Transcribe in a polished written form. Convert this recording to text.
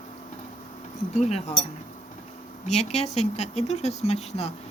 Дуже гарна. М'якесенька і дуже смачна.